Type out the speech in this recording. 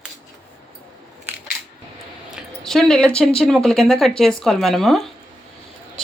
చూడండి, ఇలా చిన్న చిన్న ముక్కల కింద కట్ చేసుకోవాలి మనము.